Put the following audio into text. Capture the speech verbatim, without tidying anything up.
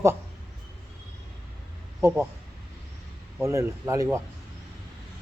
போப்பா, ஒன்றும் இல்லை, நாளைக்கு வா.